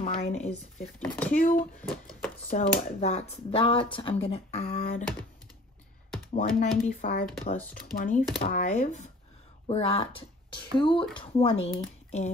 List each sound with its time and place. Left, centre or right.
0.0 s speech: left
1.6 s speech: centre
2.5 s speech: left
4.7 s speech: left
6.3 s speech: left